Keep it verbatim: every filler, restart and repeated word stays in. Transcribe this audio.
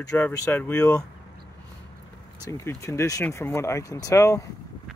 Driver's side wheel, it's in good condition from what I can tell.